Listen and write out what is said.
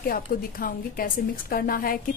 के आपको दिखाऊंगी कैसे मिक्स करना है,